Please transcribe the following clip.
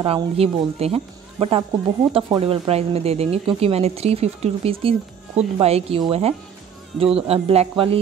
Around ही बोलते हैं, but आपको बहुत अफोर्डेबल प्राइस में दे देंगे, क्योंकि मैंने 350 रुपीज़ की खुद बाय की हुआ है। जो ब्लैक वाली।